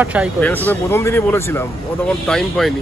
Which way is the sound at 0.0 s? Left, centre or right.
Centre.